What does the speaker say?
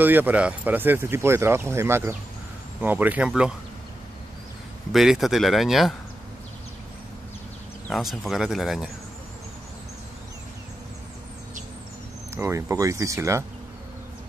Día para hacer este tipo de trabajos de macro, como por ejemplo ver esta telaraña. Vamos a enfocar la telaraña. Uy, un poco difícil, ¿eh?